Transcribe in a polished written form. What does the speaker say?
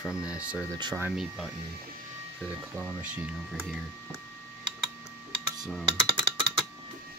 From this, or the try me button for the claw machine over here. So.